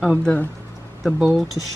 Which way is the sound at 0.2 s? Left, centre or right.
Centre.